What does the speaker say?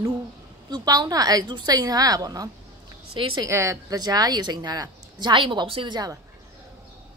နူသူပေါင်းထားအဲသူစိန်ထားတာပေါ့နော်။ဆေးစိန်အဲသကြားရည်စိန်ထားတာ။သကြားရည်မဟုတ်ပါဘူးဆေးသကြားပါ။